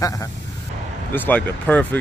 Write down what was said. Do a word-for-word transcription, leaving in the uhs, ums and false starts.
This like the perfect